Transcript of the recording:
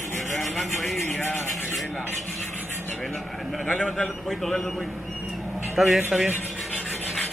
Se ve blanco ahí y ya se ve la. Dale, dale otro poquito, dale otro poquito. Está bien, está bien.